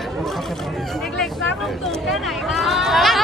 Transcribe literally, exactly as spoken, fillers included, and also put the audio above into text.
เด็กๆรักลุงตู่แค่ไหนคะ